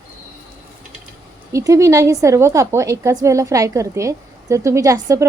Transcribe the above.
इथे मी ना ही सर्व कापं एकाच वेळेला फ्राय करते. जर तुम्ही जास्त